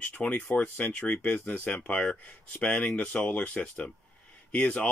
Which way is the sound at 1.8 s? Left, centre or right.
Centre.